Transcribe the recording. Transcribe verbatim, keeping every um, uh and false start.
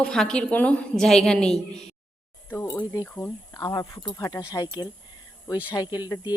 ফাঁকির কোনো জায়গা নেই। তো ওই দেখুন আমার ফুটো ফাটা সাইকেল, ওই সাইকেলটা দিয়ে।